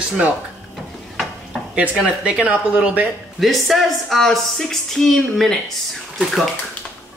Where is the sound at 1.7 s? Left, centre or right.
Centre.